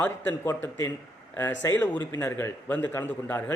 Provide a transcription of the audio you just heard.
ஆதித்தன் கோட்டத்தின் செயல உறுப்பினர்கள் வந்து கலந்து கொண்டார்கள்.